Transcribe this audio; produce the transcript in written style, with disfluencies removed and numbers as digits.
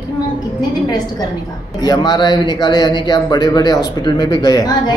कितने दिन रेस्ट करने का? MRI भी निकाले, यानी कि आप बड़े बड़े हॉस्पिटल में भी गए हैं। हाँ, गए।